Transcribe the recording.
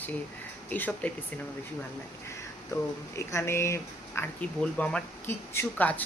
এইসব টাইপের সিনেমা বেশি ভালো লাগে। তো এখানে আর কি বলবো, আমার কিচ্ছু কাজ।